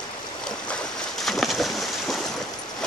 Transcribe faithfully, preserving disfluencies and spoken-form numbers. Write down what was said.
(no speech)